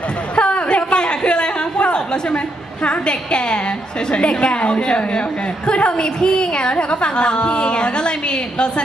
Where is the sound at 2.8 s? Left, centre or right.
Left.